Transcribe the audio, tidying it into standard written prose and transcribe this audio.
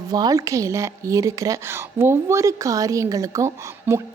வாழ்க்கையில் இருக்கிற ஒவ்வொரு காரியங்களுக்கும்.